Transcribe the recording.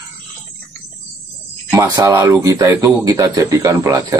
Masa lalu kita itu kita jadikan pelajaran.